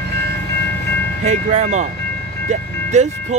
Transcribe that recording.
Hey, Grandma, this